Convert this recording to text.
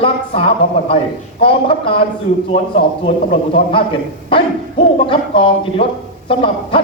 รักษาความปลอดภัยกองบังคับการสืบสวนสอบสวนตำรวจภูธรภาค7เป็นผู้บังคับกองเกียรติยศสำหรับท่าน